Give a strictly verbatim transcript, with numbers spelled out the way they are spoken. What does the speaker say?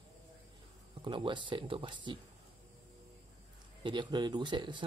Aku nak buat set untuk Pasjik. Jadi aku dah ada dua set.